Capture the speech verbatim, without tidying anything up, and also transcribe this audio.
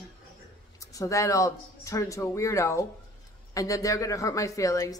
So then I'll turn into a weirdo, and then they're gonna hurt my feelings.